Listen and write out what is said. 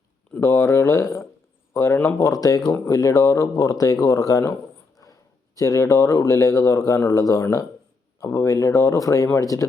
ഡോറുകൾ ഒരെണ്ണം പുറത്തേക്കും, വലിയ ഡോറ് പുറത്തേക്ക് തുറക്കാനും ചെറിയ ഡോറ് ഉള്ളിലേക്ക് തുറക്കാനുള്ളതുമാണ്. അപ്പോൾ വലിയ ഡോറ് ഫ്രെയിം അടിച്ചിട്ട്.